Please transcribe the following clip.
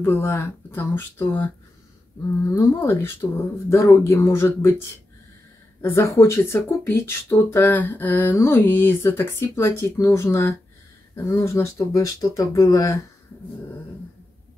Была, потому что, ну, мало ли что в дороге, может быть, захочется купить что-то, ну и за такси платить нужно. Нужно, чтобы что-то было.